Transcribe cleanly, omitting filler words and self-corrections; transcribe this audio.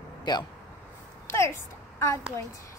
Go. First, I'm going to